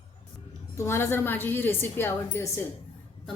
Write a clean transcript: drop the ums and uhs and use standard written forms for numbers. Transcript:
तुम्हाला जर माझी ही रेसिपी आवडली असेल तर